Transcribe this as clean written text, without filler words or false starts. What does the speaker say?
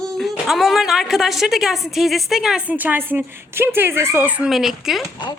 Ama onların arkadaşları da gelsin, teyzesi de gelsin Chelsea'nin. Kim teyzesi olsun Melekgül?